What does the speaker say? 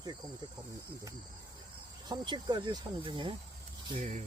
검색하면 됩니다. 30가지 산 중에.